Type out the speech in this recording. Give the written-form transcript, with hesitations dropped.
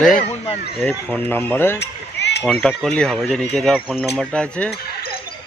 এই ফোন নাম্বারে কন্ট্যাক্ট করলেই হবে, যে নিচে দেওয়া ফোন নাম্বারটা আছে।